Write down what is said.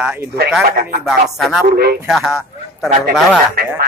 Indukan ini Bang Sanap ya, terbawah ya.